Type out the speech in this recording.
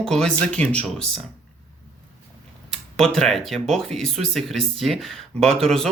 Колись закінчилося. По-третє, Бог в Ісусі Христі багаторазово